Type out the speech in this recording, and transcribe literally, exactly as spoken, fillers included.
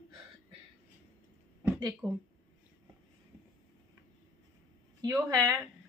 देखो यो है।